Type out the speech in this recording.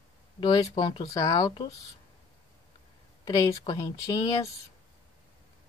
Dois pontos altos, três correntinhas.